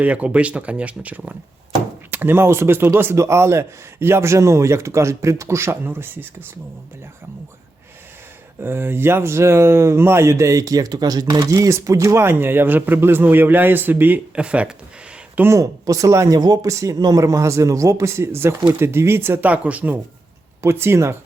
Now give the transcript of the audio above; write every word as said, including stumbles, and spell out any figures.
Як обично, звісно, червоний. Нема особистого досвіду, але я вже, ну, як то кажуть, предвкушаю. Ну, російське слово, бляха-муха. Е, Я вже маю деякі, як то кажуть, надії, сподівання. Я вже приблизно уявляю собі ефект. Тому посилання в описі, номер магазину в описі. Заходьте, дивіться. Також, ну, по цінах.